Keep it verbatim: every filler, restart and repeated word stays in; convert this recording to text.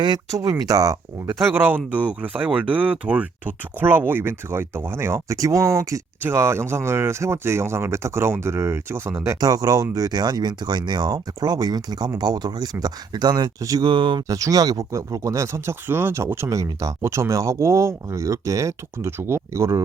튜브입니다. 메탈그라운드 그리고 싸이월드 돌 도트 콜라보 이벤트가 있다고 하네요. 기본 기- 제가 영상을 세 번째 영상을 메타그라운드를 찍었었는데 메타그라운드에 대한 이벤트가 있네요. 네, 콜라보 이벤트니까 한번 봐보도록 하겠습니다. 일단은 저 지금 자, 중요하게 볼, 거, 볼 거는 선착순 자 오천 명입니다. 오천 명 하고 열 개 토큰도 주고 이거를.